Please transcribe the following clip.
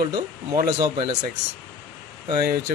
To modulus of minus x.